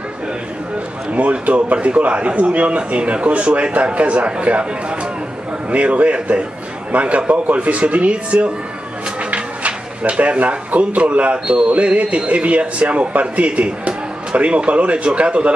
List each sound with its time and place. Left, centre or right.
1.1 s a man's voice: right